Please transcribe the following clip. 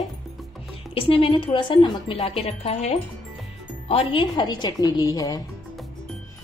इसमें मैंने थोड़ा सा नमक मिला के रखा है और ये हरी चटनी ली है।